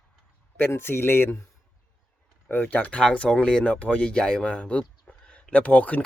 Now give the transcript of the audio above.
เป็นสี่เลน จากทางสองเลนอ่ะพอใหญ่ๆมาปุ๊บ แล้วพอขึ้น